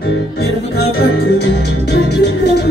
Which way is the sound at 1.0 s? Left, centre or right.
Left.